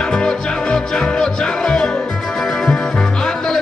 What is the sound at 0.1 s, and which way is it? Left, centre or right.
Music, centre.